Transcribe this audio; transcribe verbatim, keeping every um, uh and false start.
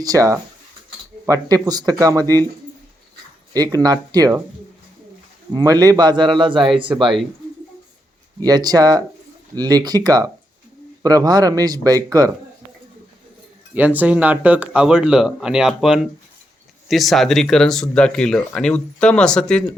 च्या पाठ्यपुस्तकामधील एक नाट्य मले बाजाराला जायचं बाई याच्या लेखिका प्रभा रमेश बैकर यांचं हे नाटक आवडलं आणि आपण ते सादरीकरणसुद्धा केलं आणि उत्तम असं ते.